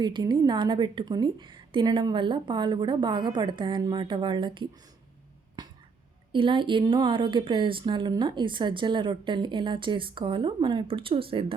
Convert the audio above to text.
వీటిని నానబెట్టుకుని తినడం వల్ల పాలు కూడా బాగా పడతాయన్నమాట వాళ్ళకి. ఇలా ఎన్నో ఆరోగ్య ప్రయోజనాలున్న ఈ సజ్జల రొట్టెల్ని ఎలా చేసుకోవాలో మనం ఇప్పుడు చూసేద్దాం.